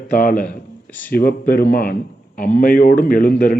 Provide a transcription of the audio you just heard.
தாழ சிவபெருமான் அம்மையோடும் எழுந்தருளி.